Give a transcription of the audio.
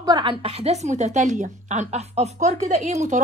عن احداث متتالية، عن أفكار كده إيه.